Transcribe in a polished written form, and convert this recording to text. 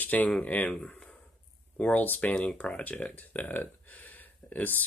Interesting and world-spanning project that is